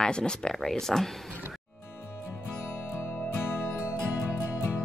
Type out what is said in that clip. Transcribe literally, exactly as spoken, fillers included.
And a spare razor.